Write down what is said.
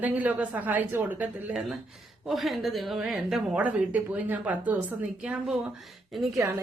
എന്തെങ്കിലുമൊക്കെ സഹായിച്ചു കൊടുക്കത്തില്ലേ എന്ന്. ഓ എന്റെ ദൈവമേ, എന്റെ മോടെ വീട്ടിൽ പോയി ഞാൻ 10 ദിവസം നിൽക്കാൻ പോവാ. എനിക്കാണ്.